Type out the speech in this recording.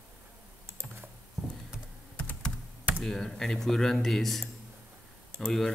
Clear. And if we run this, now your